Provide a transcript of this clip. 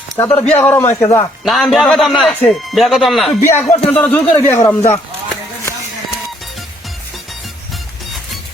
যা, তোর বিয়া করাম আজকে, যা। না, আমি বিয়া করতাম না, বিয়া করতাম না। তুই বিয়া করছিস না, তোরা জোর করে বিয়া করাম, যা।